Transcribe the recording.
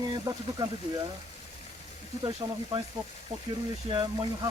Dlaczego kandyduję? I tutaj, Szanowni Państwo, pokieruję się moim hasłem.